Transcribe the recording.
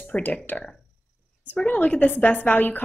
Predictor. So we're going to look at this best value